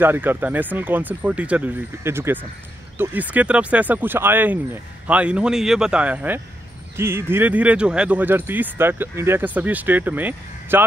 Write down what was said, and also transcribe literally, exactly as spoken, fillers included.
जारी करता है, National Council for Teacher Education. तो इसके तरफ से ऐसा कुछ आया ही नहीं है। हाँ, इन्होंने ये बताया है कि धीरे धीरे जो है दो हज़ार तीस तक इंडिया के सभी स्टेट में चार।